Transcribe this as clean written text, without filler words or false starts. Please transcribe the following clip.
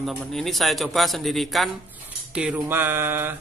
Teman-teman, ini saya coba sendirikan di rumah.